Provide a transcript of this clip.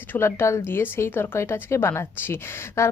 ছোলার ডাল দিয়ে সেই তরকারিটা আজকে বানাচ্ছি। তার।